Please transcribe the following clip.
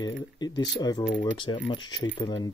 This overall works out much cheaper than